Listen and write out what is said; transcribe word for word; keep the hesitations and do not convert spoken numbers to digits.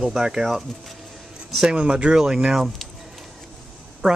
Back out. Same with my drilling now.